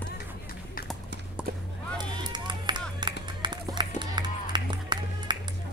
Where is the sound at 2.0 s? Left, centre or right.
Centre.